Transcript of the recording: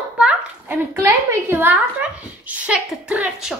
Pak en een klein beetje water. Zeker trekt zo.